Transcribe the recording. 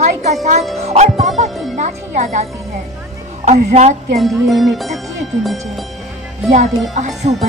भाई का साथ और पापा की लाठी याद आती है और रात के अंधेरे में तकिए के नीचे यादें आंसू बन।